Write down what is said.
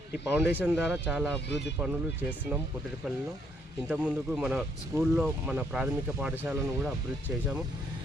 ఈ ఫౌండేషన్ ద్వారా చాలా అభివృద్ధి పనులు చేస్తున్నాం పోతిరెడ్డిపల్లిలో. ఇంతకుముందుకు మన స్కూల్లో మన ప్రాథమిక పాఠశాలను కూడా అభివృద్ధి చేశాము.